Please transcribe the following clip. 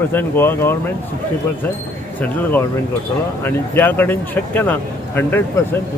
Goa government, 60% central government करतलो आनी ज्या कडेन शक्य ना 100%.